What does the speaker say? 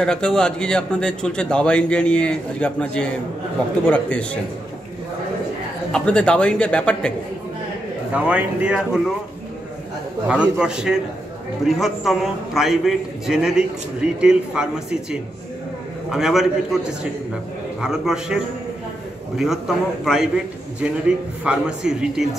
ডাক্তারবাবু, আজকে যে আপনাদের চলছে দাওয়া ইন্ডিয়া নিয়ে আজকে আপনার যে বক্তব্য রাখতে এসেছেন, আপনাদের দাওয়া ইন্ডিয়া ব্যাপারটা কি? দাওয়া ইন্ডিয়া হলো ভারতবর্ষের বৃহত্তম private generic retail pharmacy chain. আমি আবার রিপিট করছি স্টেটমেন্টটা, ভারতবর্ষের বৃহত্তম private generic pharmacy retail.